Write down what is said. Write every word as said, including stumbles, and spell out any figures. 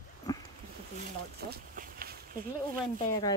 You can see lights off. There's a little Rembero.